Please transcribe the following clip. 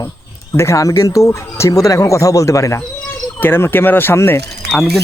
দেখেন, আমি কিন্তু ঠিক মতন এখন কথাও বলতে পারি না ক্যামেরার সামনে আমি কিন্তু।